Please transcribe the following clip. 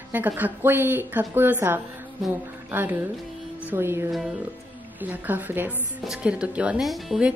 なんかかっこいい、かっこよさもある、そういうイヤカフです。つけるときはね、上。